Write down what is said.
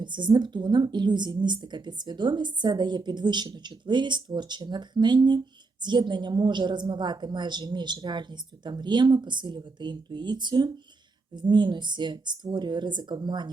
З Нептуном, ілюзії, містика, підсвідомість, це дає підвищену чутливість, творче натхнення. З'єднання може розмивати межі між реальністю та мріями, посилювати інтуїцію. В мінусі створює ризик обманів.